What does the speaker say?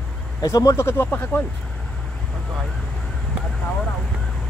Esos muertos que tú vas para recoger. ¿Cuántos hay? Hasta ahora uno.